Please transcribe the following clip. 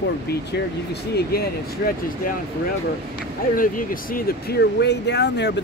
Beach here. You can see again, it stretches down forever. I don't know if you can see the pier way down there, but